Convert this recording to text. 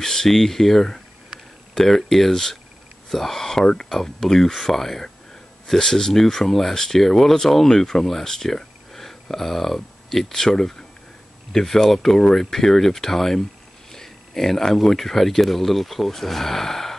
See here, there is the heart of Bluefire. This is new from last year. Well, it's all new from last year. It sort of developed over a period of time, and I'm going to try to get a little closer.